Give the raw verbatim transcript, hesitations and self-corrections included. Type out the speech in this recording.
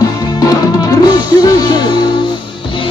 Ручки выше!